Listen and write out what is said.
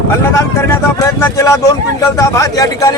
अन्नदान करण्याचा प्रयत्न केला. 2 क्विंटलचा भात या ठिकाणी.